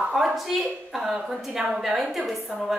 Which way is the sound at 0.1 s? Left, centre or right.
Centre.